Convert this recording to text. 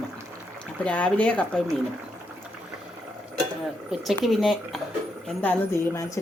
അപ്പോൾ രാവിലെ കപ്പയും മീനും. ഉച്ചയ്ക്ക് പിന്നെ എന്താണെന്ന് തീരുമാനിച്ചിട്ടില്ല.